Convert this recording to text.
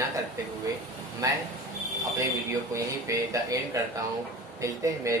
करते हुए मैं अपने वीडियो को यहीं पे the end करता हूँ। मिलते हैं मेरे।